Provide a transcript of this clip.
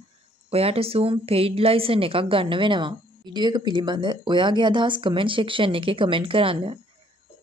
ඔයාට Zoom paid license එකක් ගන්න වෙනවා. වීඩියෝ එක පිළිබඳ ඔයාගේ අදහස් කමෙන්ට් සෙක්ෂන් එකේ කමෙන්ට් කරන්න.